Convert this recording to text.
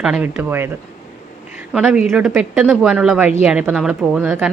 വിട്ടുപോയത്. നമ്മുടെ വീട്ടിലോട്ട് പെട്ടെന്ന് പോകാനുള്ള വഴിയാണ് ഇപ്പോൾ നമ്മൾ പോകുന്നത്. കാരണം.